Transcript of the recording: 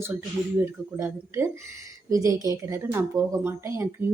சொல்லிட்டு முடிவு எடுக்கக்கூடாதுன்ட்டு விஜய் கேட்குறாரு. நான் போக மாட்டேன், எனக்கு.